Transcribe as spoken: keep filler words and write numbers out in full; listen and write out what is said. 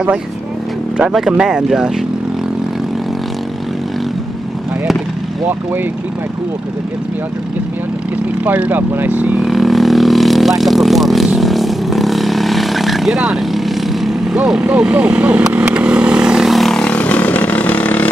Like, drive like a man, Josh. I have to walk away and keep my cool because it gets me under, gets me under, gets me fired up when I see lack of performance. Get on it. Go, go, go, go.